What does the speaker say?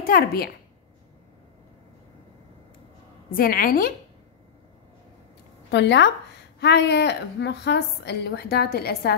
تربيع. زين عيني طلاب، هاي مخص الوحدات الأساسية.